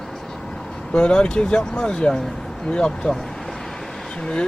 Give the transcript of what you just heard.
Böyle herkes yapmaz yani. Bu yaptı ama. Şimdi.